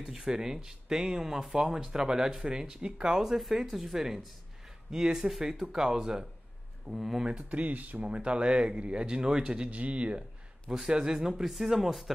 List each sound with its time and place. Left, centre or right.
0.0 s speech: centre
6.9 s speech: centre
7.5 s speech: right
8.0 s speech: right
9.7 s speech: right
10.9 s speech: centre